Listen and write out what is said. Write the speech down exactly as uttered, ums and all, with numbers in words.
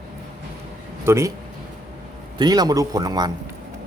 ตัวนี้ ทีนี้เรามาดูผลรางวัล